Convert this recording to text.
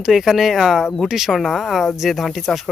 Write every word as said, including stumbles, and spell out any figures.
তো এখানে আহ, গুটি স্বর্ণা আহ, যে ধানটি চাষ।